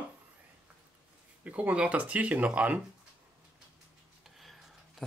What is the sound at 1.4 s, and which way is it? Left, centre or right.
Speech, right.